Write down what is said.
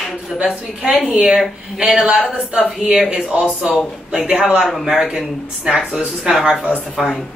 Do the best we can here. And a lot of the stuff here is also, like, they have a lot of American snacks, so this was kind of hard for us to find.